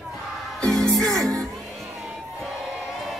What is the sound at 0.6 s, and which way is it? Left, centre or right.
Music, centre.